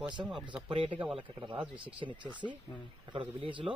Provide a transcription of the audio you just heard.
కోసం సపరేట్ గా వాళ్ళకి అక్కడ రాజు శిక్షణ ఇచ్చేసి అక్కడ ఒక విలేజ్ లో.